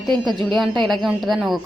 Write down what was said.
అయితే ఇంకా జుడియో అంటే ఇలాగే ఉంటుందని.